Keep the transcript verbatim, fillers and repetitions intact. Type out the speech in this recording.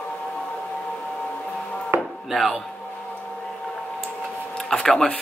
Now, I've got my